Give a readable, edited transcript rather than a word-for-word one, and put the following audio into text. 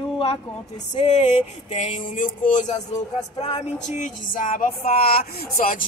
Acontecer. Tenho mil coisas loucas pra mim te desabafar. Só de